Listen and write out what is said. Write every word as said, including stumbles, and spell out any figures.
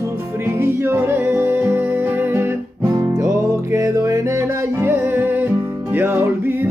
Sufrí y lloré, todo quedó en el ayer, ya olvidé.